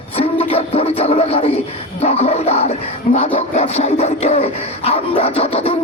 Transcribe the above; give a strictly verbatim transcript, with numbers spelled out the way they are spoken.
Syndicate পরিচালনাকারী দখলদার মাদক ব্যবসায়ীদেরকে আমরা যতদিন।